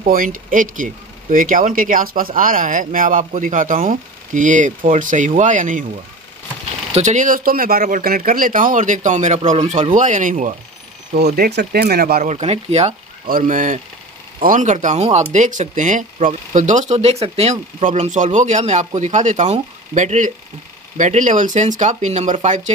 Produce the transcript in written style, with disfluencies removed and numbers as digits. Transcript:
8K, तो 51K के आसपास आ रहा है। मैं अब आपको दिखाता हूँ कि ये फॉल्ट सही हुआ या नहीं हुआ। तो चलिए दोस्तों, मैं 12 वोल्ट कनेक्ट कर लेता हूँ और देखता हूँ मेरा प्रॉब्लम सॉल्व हुआ या नहीं हुआ। तो देख सकते हैं मैंने 12 वोल्ट कनेक्ट किया और मैं ऑन करता हूँ, आप देख सकते हैं प्रॉब्लम। तो दोस्तों देख सकते हैं प्रॉब्लम सॉल्व हो गया। मैं आपको दिखा देता हूँ battery level sense का pin number 5 check.